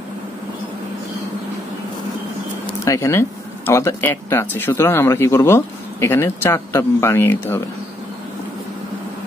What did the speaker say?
এখানে আলাদা একটা আছে, সুতরাং আমরা কি করব, এখানে চারটা বানিয়ে নিতে হবে।